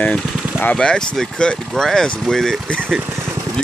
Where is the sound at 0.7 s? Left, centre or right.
Centre.